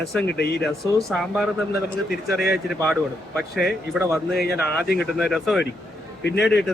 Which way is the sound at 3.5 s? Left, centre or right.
Left.